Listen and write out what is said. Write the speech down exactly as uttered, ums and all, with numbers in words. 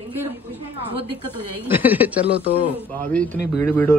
फिर बहुत दिक्कत हो जाएगी। चलो तो भाभी इतनी भीड़ भीड़ हो।